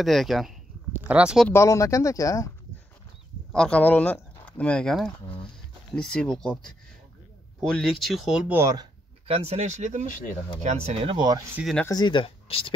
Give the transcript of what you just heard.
Ekan. Расход balon ekanda aka. Orqa baloni nima ekan? Лисий bo'lib qolibdi. Полик, чехол bor. Konditsioner ishlaydimi? Ishlaydi hamma. Konditsioneri bor. Сиденье qiziydi. Qishni.